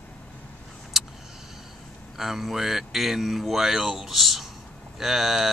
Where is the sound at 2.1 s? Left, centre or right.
Centre.